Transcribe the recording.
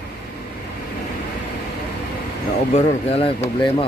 Na overhaul, kaya lang yung problema.